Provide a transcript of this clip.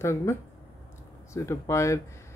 থাকবে, সেটা পায়ের।